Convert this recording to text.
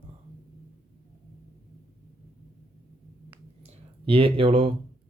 ஏ எவ்வளோ?